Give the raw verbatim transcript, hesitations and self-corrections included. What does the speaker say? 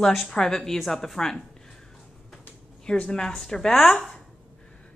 Lush private views out the front. Here's the master bath.